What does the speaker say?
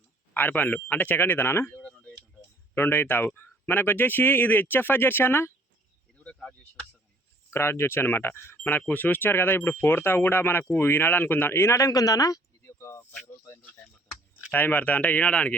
ఆరు పనులు. అంటే సెకండ్ ఇతనా? ఇది కూడా రెండు అయితే ఉంటుంది అన్న. రెండు అవుతావు. మనకు వచ్చేసి ఇది హెచ్ఎఫ్ జెర్సీ అన్న? ఇది కూడా క్రాస్ చేసి వస్తుంది అన్న. క్రాస్ జెర్సీ అనమాట. మనకు చూస్తున్నారు కదా, ఇప్పుడు ఫోర్త్ కూడా మనకు ఈనాడానికి ఉందా? ఈనాడానికి ఉందానా? ఇది ఒక 10 రోజులు, 15 రోజులు టైం పడుతుంది. టైం పడుతుంది అంటే ఈనాడానికి.